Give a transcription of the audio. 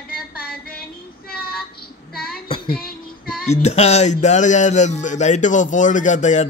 ഇതാണ് ഞാൻ night phone എടുക്കാത്ത.